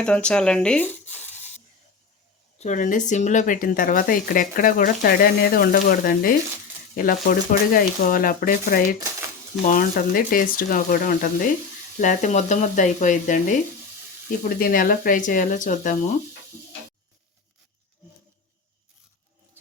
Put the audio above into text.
ఉంచాలండి. చూడండి, సిమ్లో పెట్టిన తర్వాత ఇక్కడ ఎక్కడ కూడా తడి అనేది ఉండకూడదండి. ఇలా పొడి పొడిగా అయిపోవాలి, అప్పుడే ఫ్రై బాగుంటుంది, టేస్ట్గా కూడా ఉంటుంది. లేకపోతే ముద్ద ముద్ద అయిపోయిద్దండి. ఇప్పుడు దీన్ని ఎలా ఫ్రై చేయాలో చూద్దాము.